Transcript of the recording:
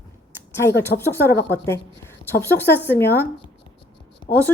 자, 이걸 접속사로 바꿨대. 접속사 쓰면 어수.